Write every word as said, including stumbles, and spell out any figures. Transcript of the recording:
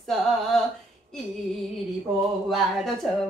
이리 보아도 저.